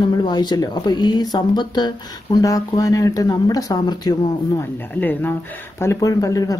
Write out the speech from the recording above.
നമ്മൾ വായിച്ചല്ലോ. അപ്പോൾ ഈ സമ്പത്ത് ഉണ്ടാക്കുവാനായിട്ട് നമ്മുടെ സാമർഥ്യമോ ഒന്നുമല്ല, അല്ലേ? പലപ്പോഴും പലരും.